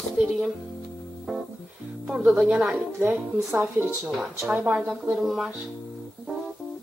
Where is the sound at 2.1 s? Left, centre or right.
Centre.